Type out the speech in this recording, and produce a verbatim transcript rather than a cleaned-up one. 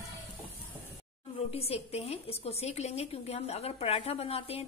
हम रोटी सेकते हैं, इसको सेक लेंगे क्योंकि हम अगर पराठा बनाते हैं।